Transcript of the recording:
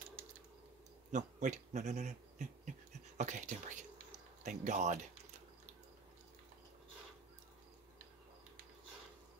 No, wait, no, no, no, no, no, no. Okay, it didn't break. Thank God.